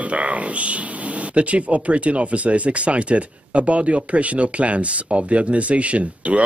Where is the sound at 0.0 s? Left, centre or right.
Right.